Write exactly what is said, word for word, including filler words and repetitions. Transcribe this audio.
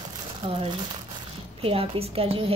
और फिर आप इसका जो है।